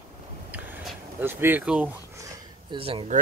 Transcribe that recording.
This vehicle is in great.